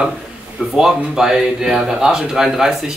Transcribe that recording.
Beworben bei der Garage 33.